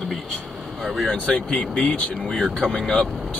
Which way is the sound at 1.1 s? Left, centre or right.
Left.